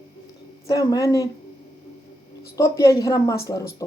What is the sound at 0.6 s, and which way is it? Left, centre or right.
Speech, centre.